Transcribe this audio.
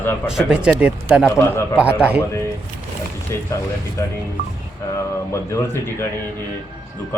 शुभेच्छा देताना आपण पाहत आहे. अतिशय चांगल्या ठिकाणी, मध्यवर्ती ठिकाणी हे दुकान.